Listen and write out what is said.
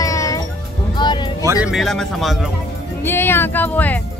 और ये मेला मैं संभाल रहा हूँ। ये यहाँ का वो है।